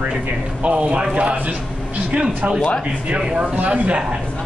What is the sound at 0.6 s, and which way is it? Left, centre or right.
Speech, right.